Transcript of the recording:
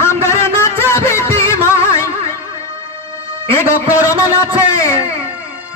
আমগারে নাচে বিটি মাই এগো করম নাচে।